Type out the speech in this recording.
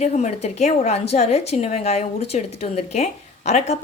சீரகம் எடுத்திருக்கேன். ஒரு 5-6 சின்ன வெங்காயம் உரிச்சு எடுத்துகிட்டு வந்திருக்கேன். அரை கப்.